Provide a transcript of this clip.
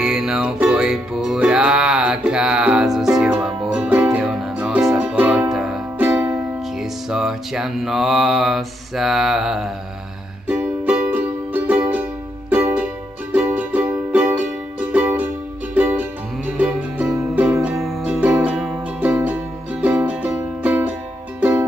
Não foi por acaso se o amor bateu na nossa porta. Que sorte a nossa.